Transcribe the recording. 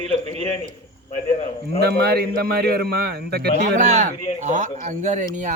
பிரியாணி மத்தியானம். இந்த மாதிரி வருமா? இந்த கட்டி வருமா? அங்க நீ.